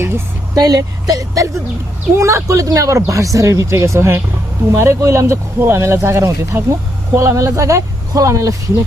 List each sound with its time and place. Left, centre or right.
0.5 s speech: right
5.5 s speech: right